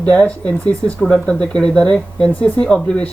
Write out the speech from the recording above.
Dash NCC student ಅಂತ ಕೇಳಿದ್ದಾರೆ. NCC abbreviation.